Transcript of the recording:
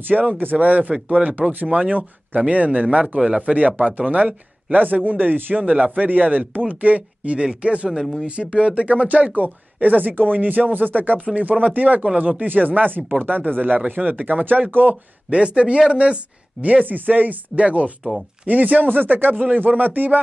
Anunciaron que se va a efectuar el próximo año, también en el marco de la Feria Patronal, la segunda edición de la Feria del Pulque y del Queso en el municipio de Tecamachalco. Es así como iniciamos esta cápsula informativa con las noticias más importantes de la región de Tecamachalco de este viernes 16 de agosto. Iniciamos esta cápsula informativa.